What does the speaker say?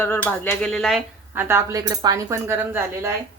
भाजल्या गेलेला आहे. आता आपल्या इकडे पाणी पण गरम झालेलं आहे.